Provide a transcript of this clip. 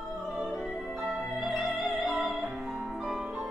(no speech)